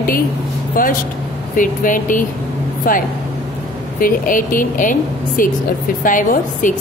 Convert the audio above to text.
21st, फिर 25, फिर 18 and 6 और फिर 5 और 6।